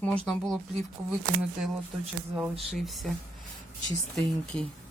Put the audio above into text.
Можна було плівку викинути, лоточок залишився чистенький.